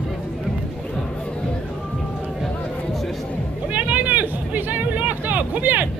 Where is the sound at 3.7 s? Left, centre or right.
Right.